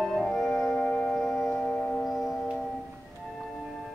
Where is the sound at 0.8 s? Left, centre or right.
Centre.